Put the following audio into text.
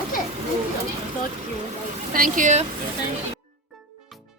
Thank you. Thank you.